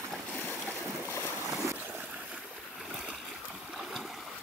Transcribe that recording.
(no speech)